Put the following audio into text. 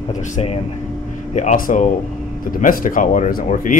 But they're saying they also, the domestic hot water isn't working.